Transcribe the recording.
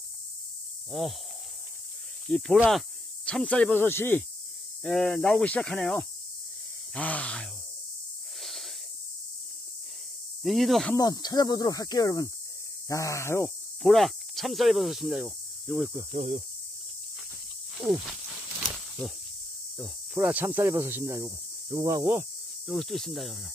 이 보라 참싸리 버섯이 나오기 시작하네요. 아유. 능이도 한번 찾아보도록 할게요, 여러분. 야, 요 보라 참싸리 버섯입니다. 요거 있고요. 요. 보라 참싸리 버섯입니다. 요거하고 요거 또 있습니다. 요.